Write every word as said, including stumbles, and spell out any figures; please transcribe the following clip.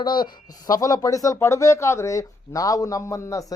ಸಫಲಪಡಿಸಲ್ಪಡಬೇಕಾದ್ರೆ ನಾವು ನಮ್ಮನ್ನು.